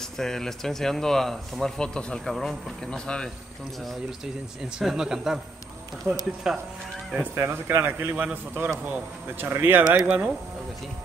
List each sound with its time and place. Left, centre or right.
0.2 s speech: centre
4.7 s speech: centre
6.0 s speech: centre
6.5 s speech: centre
7.3 s speech: right
9.8 s speech: centre